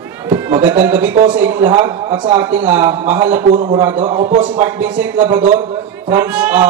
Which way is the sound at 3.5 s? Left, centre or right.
Right.